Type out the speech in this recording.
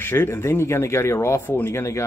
Shoot, and then you're going to go to your rifle and you're going to go